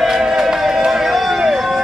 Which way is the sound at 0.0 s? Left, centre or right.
Centre.